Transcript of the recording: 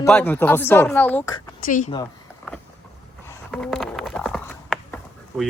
Бать, ну это восторг. Обзор На лук твій. Да. О, да.